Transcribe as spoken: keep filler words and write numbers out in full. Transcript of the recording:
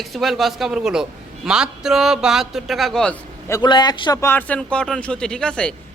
Flexible গজ কাপড়গুলো মাত্র বাহাত্তর টাকা গজ। এগুলো একশো পার্সেন্ট কটন সুতি, ঠিক আছে?